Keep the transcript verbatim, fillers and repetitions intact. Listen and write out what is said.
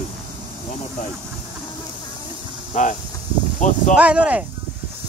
One more time. Vai. Boa sorte. Vai, Lore.